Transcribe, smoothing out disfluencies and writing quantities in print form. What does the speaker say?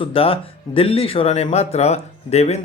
सुद्धा दिल्ली शहराने मात्र देवेंद्र.